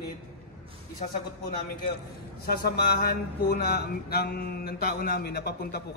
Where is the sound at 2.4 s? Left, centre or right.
Left.